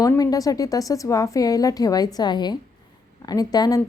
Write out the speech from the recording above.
2 मिनिटांसाठी तसंच वाफ यायला ठेवायचं आहे आणि त्यानंतर.